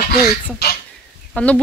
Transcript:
Откроется. Оно.